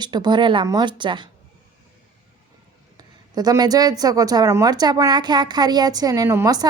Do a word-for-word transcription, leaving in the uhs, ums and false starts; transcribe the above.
ભરેલા મરચાં. તો તમે જોઈ જ શકો છો, આપણા મરચાં પણ આખે આખા રહ્યા છે અને એનો મસાલો.